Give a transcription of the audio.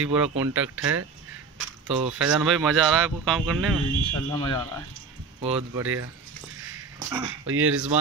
पूरा कॉन्टैक्ट है। तो फैजान भाई, मज़ा आ रहा है आपको काम करने में? इंशाल्लाह मज़ा आ रहा है, बहुत बढ़िया। और ये रिजवान।